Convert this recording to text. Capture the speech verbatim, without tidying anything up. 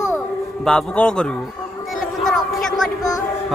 ବାବୁ କଣ କରିବୁ? ତାହେଲେ ମତେ ରକ୍ଷା କରିବ।